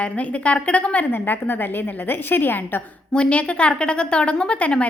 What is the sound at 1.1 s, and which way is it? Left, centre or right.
A woman's voice, left.